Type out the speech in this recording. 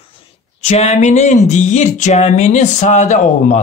Gəminin deyir, gəminin sadə olması.